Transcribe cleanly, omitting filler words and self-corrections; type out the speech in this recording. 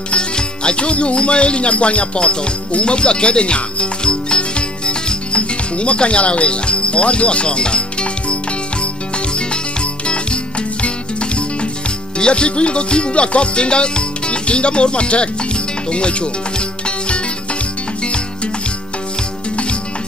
Achogi Ouma Eli nyakwar Nyapoto, Ouma wuod Akede Nyang'. Ouma Kanyarawila, owadgi Wasonga. Wiya kik wil go Thibu wuod Akoth tinga, tinga mor matek to ng'wech onge.